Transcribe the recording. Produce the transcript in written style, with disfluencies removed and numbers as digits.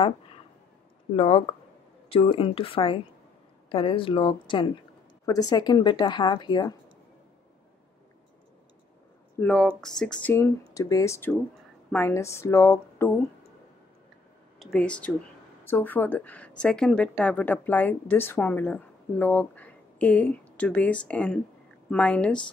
Log 2 into 5, that is log 10. For the second bit I have here log 16 to base 2 minus log 2 to base 2. So for the second bit I would apply this formula, log a to base n minus